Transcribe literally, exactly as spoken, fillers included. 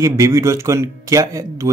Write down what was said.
ये baby dose coin क्या दो।